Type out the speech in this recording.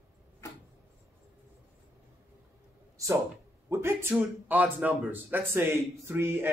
So we pick two odd numbers, let's say 3